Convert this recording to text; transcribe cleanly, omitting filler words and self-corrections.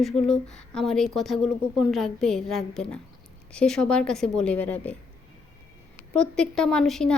মানুষগুলো আমার এই কথাগুলো গোপন রাখবে? রাখবে না, সে সবার কাছে বলে বেড়াবে। প্রত্যেকটা মানুষই না।